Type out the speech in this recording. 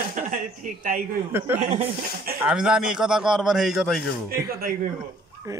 ঠিক তাই কইব। আমি জানি এই কথা করবার এই কথাই কইব। এই কথাই কইব।